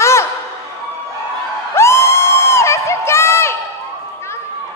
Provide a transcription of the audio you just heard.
李兆基。